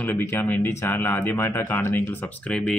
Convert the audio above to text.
ലഭിക്കാൻ വേണ്ടി ചാനൽ ആദ്യമായിട്ടാണ് കാണുന്നതെങ്കിൽ സബ്സ്ക്രൈബ്.